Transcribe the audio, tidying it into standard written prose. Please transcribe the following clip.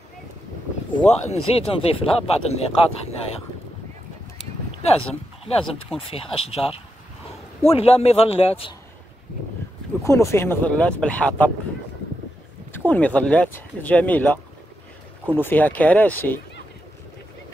ونزيد نضيف لها بعض النقاط هنايا. لازم تكون فيه أشجار ولا مظلات، يكونوا فيه مظلات بالحطب، تكون مظلات جميلة، يكونوا فيها كراسي.